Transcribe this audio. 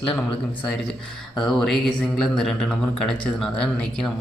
நம்மளுக்கு மிஸ் ஆயிருச்சு. அதாவது ஒரே கெஸிங்கில் இந்த ரெண்டு நம்பரும் கிடச்சதுனால இன்றைக்கி நம்ம.